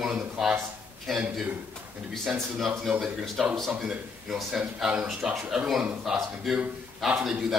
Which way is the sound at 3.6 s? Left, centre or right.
Centre.